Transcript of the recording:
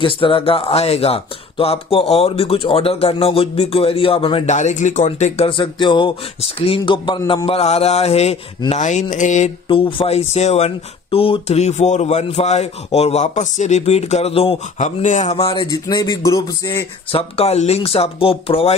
किस तरह का आएगा। तो आपको और भी कुछ ऑर्डर करना हो, कुछ भी क्वेरी हो, आप हमें डायरेक्टली कांटेक्ट कर सकते हो। स्क्रीन के ऊपर नंबर आ रहा है 9825723415। और वापस से रिपीट कर दूं, हमने हमारे जितने भी ग्रुप से सबका लिंक्स आपको प्रोवाइड।